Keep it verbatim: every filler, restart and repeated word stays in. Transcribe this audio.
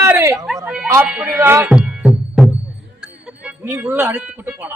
அப்படிதான். நீ உள்ள அழைத்து கொண்டு போனா.